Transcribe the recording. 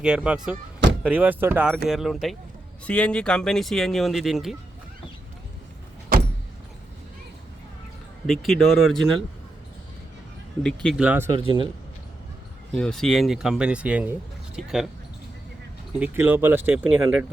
Gear box, reverse తోటి 6 గేర్లు ఉంటాయి. CNG, company CNG ఉంది దీనికి. Dickey door original, dickey glass original, CNG, company CNG sticker. Dickey లోపల stepney 100.